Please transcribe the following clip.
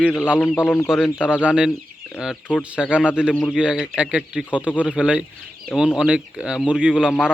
লালন পালন করেন তারা জানেন, ঠোঁট সেকা না দিলে মুরগি এক একটি ক্ষত করে ফেলায়, এমন অনেক মুরগিগুলা মারা।